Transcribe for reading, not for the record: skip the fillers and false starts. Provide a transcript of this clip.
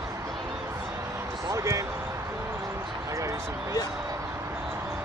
Ball game. I got you some. Yeah.